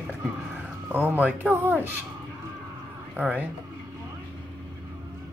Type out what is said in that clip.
Oh my gosh. All right.